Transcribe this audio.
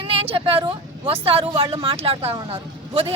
నిన్న ఏం చెప్పారు? వస్తారు వాళ్ళు మాట్లాడుతూ ఉన్నారు. ఉదయం.